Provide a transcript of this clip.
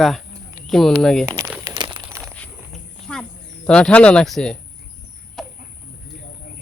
কেমন লাগে? তোরা ঠান্ডা লাগছে।